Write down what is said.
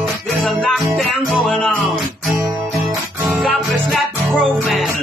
There's a lockdown going on. God bless that Grove Man.